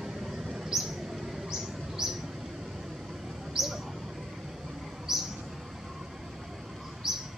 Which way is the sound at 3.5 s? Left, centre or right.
Centre.